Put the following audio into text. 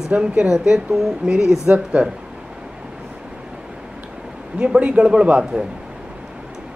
Wisdom के रहते तू मेरी इज्जत कर, ये बड़ी गड़बड़ बात है।